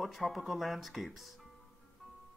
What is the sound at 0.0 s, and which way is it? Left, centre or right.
Speech, centre.